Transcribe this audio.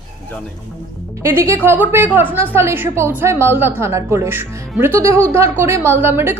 জানে। এদিকে খবর পেয়ে ঘটনাস্থলে এসে পৌঁছায় মালদা থানার পুলিশ। মৃতদেহ উদ্ধার করে মালদা মেডিকেল।